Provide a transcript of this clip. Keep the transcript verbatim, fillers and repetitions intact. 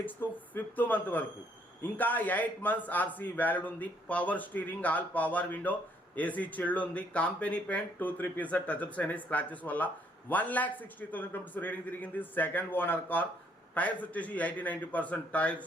Sixth fifth month వరకు ఇంకా eight months RC valid ఉంది. Power steering, all power window, A C chilled ఉంది. Company paint, two three pieces touch-ups అయినాయి scratches వల్ల. One lakh sixty thousand kilometers reading తిరిగింది. Second owner car. Tyres వచ్చేసి eighty ninety percent tyres.